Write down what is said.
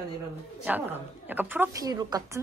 이런 시원함. 약간 preppy look 같은?